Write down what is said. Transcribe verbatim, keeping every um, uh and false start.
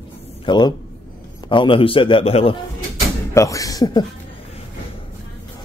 Hello? I don't know who said that, but hello. Oh.